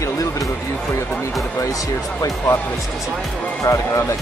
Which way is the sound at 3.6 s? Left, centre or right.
Left.